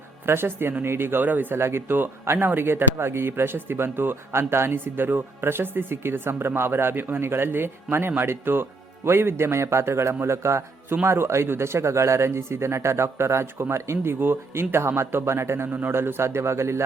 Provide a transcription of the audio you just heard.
ಪ್ರಶಸ್ತಿಯನ್ನು ನೀಡಿ ಗೌರವಿಸಲಾಗಿತ್ತು. ಅಣ್ಣವರಿಗೆ ತಡವಾಗಿ ಈ ಪ್ರಶಸ್ತಿ ಬಂತು ಅಂತ ಅನಿಸಿದ್ದರೂ ಪ್ರಶಸ್ತಿ ಸಿಕ್ಕಿದ ಸಂಭ್ರಮ ಅವರ ಅಭಿಮಾನಿಗಳಲ್ಲಿ ಮನೆ ಮಾಡಿತ್ತು. ವೈವಿಧ್ಯಮಯ ಪಾತ್ರಗಳ ಮೂಲಕ ಸುಮಾರು 5 ದಶಕಗಳ ರಂಜಿಸಿದ ನಟ ಡಾಕ್ಟರ್ ರಾಜ್ಕುಮಾರ್ ಇಂದಿಗೂ ಇಂತಹ ಮತ್ತೊಬ್ಬ ನಟನನ್ನು ನೋಡಲು ಸಾಧ್ಯವಾಗಲಿಲ್ಲ.